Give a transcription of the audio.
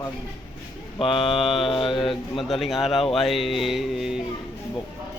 Pag madaling araw ay.